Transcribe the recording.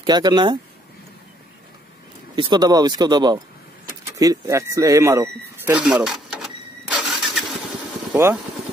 क्या करना है, इसको दबाओ, इसको दबाओ, फिर ये मारो, सेल्फ मारो, हुआ।